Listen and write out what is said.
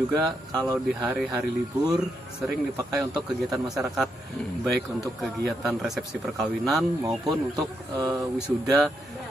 Juga kalau di hari-hari libur sering dipakai untuk kegiatan masyarakat, baik untuk kegiatan resepsi perkawinan maupun untuk wisuda.